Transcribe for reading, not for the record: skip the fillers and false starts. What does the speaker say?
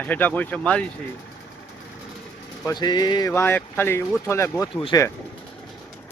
હેઠા ગોઈશે મારી છે. પછી વાં એક ખાલી ઉથોલે ગોથું છે.